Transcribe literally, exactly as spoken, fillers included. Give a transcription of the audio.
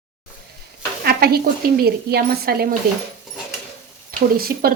आता ही कोथिंबीर या मसाल्यामध्ये थोडीशी पर.